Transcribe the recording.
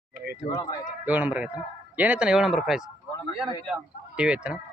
7 number ಐತನ? ಏನೈತನ 7 number price? TV ಐತನ?